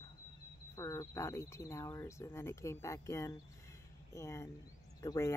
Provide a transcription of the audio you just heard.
for about 18 hours, and then it came back in, and the way